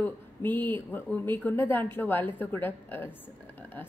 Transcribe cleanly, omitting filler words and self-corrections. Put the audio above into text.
మీకున్న దాంట్లో వాళ్ళతో కూడా.